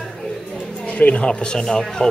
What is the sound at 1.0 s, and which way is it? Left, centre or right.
Speech, left.